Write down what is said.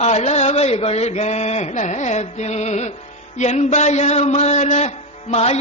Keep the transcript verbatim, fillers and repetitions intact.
அளவை கொள்கணத்தில் என்பயமர.